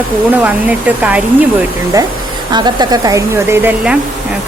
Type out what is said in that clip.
കൂണ് വന്നിട്ട് കരിഞ്ഞു പോയിട്ടുണ്ട്, അകത്തൊക്കെ കരിഞ്ഞു. അത് ഇതെല്ലാം.